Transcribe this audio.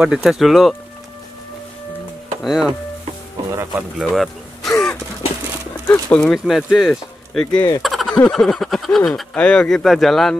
Dicas dulu. Ayo. Pengerapan gelawat. Pengemis necis. Iki. Ayo kita jalan.